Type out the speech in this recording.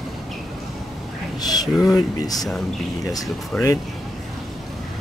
It should be some bee. Let's look for it.